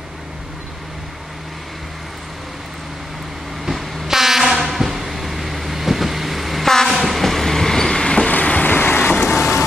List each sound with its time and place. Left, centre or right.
3.6 s train: centre
8.3 s vehicle: left
8.6 s vehicle: left
9.3 s vehicle: centre